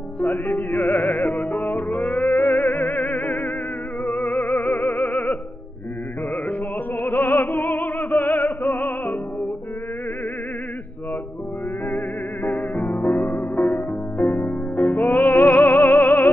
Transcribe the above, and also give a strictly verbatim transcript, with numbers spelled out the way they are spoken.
Sa lumière dorée, une chanson d'amour vers ta beauté sacrée.